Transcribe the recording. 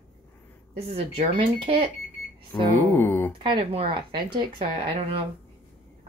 This is a German kit, so Ooh. It's kind of more authentic. So I don't know.